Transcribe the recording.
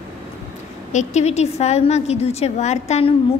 Activity 5માં કીધું છે, વાર્તાનું.